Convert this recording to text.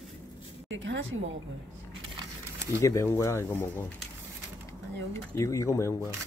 이렇게 하나씩 먹어봐야지. 이게 매운 거야. 이거 먹어. 아니, 여기. 이거 매운 거야.